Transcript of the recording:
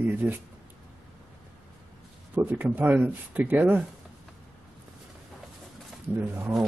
You just put the components together. There's a whole